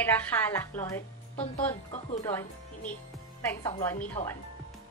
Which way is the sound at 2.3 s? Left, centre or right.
Centre.